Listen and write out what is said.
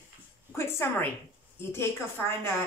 Quick summary. You find a